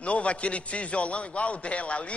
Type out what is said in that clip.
Novo, aquele tijolão igual o dela ali.